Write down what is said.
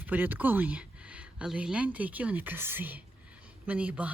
Впорядковані, але гляньте, які вони красиві. У мене їх багато.